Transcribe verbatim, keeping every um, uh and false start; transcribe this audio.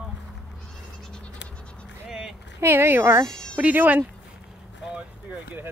Hey. Hey, there you are. What are you doing? Oh, I just figured I'd get ahead.